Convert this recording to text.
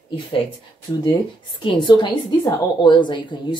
effect to the skin. So can you see, these are all oils that you can use.